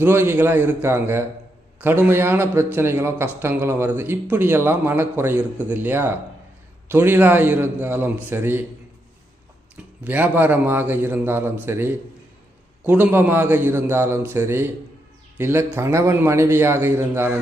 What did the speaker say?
துரோகிகளாக இருக்காங்க, கடுமையான பிரச்சனைகளும் கஷ்டங்களும் வருது. இப்படியெல்லாம் மனக்குறை இருக்குது இல்லையா? தொழிலாக இருந்தாலும் சரி, வியாபாரமாக இருந்தாலும் சரி, குடும்பமாக இருந்தாலும் சரி, இல்லை கணவன் மனைவியாக இருந்தாலும்.